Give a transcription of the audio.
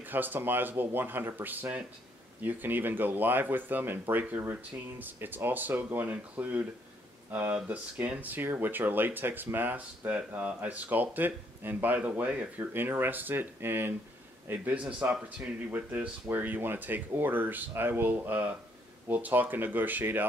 Customizable 100%. You can even go live with them and break your routines. It's also going to include the skins here, which are latex masks that I sculpted. And by the way, if you're interested in a business opportunity with this where you want to take orders, I will we'll talk and negotiate.